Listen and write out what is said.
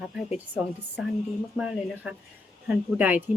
ไพ่ใบที่สอง The Sun ดีมากๆเลยนะคะ ท่านผู้ใดที่